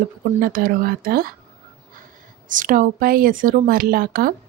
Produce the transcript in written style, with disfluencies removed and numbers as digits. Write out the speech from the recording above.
కలుపుకున్న తరువాత స్టవ్ పై ఎసరు మరలాక.